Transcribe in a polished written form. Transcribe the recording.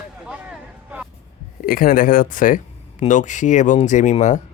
এখানে দেখা যাচ্ছে নকশি এবং জেমিমা।